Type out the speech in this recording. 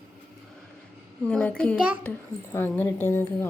ഇങ്ങനെയൊക്കെ ഇട്ട് അങ്ങനെ ഇട്ട് നിങ്ങൾക്ക്.